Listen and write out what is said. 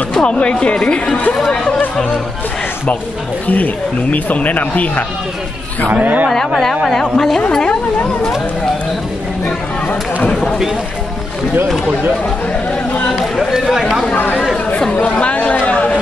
พร้อมกับไอ้เคดิ เออ บอกพี่หนูมีทรงแนะนำพี่ค่ะ มาแล้วมาแล้วมาแล้วมาแล้วมาแล้วมาแล้วมาแล้ว เยอะคนเยอะ สำรวมมากเลยอ่ะ